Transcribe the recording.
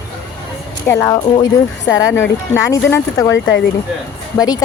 ಎಲ್ಲ. ಓ, ಇದು ಸರ ನೋಡಿ. ನಾನು ಇದನ್ನಂತೂ ತಗೊಳ್ತಾ ಇದ್ದೀನಿ. ಬರೀ.